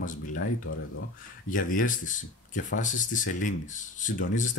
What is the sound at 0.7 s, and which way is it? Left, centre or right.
Speech, left.